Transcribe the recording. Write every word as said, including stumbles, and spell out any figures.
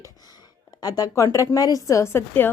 आता कॉन्ट्रॅक्ट मॅरेजचं सत्य.